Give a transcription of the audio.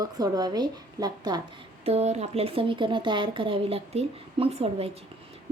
सोडवावे लागतात. तर आपल्याला समीकरणं तयार करावी लागतील, मग सोडवायची.